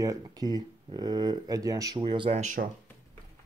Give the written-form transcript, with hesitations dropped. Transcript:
kiegyensúlyozása.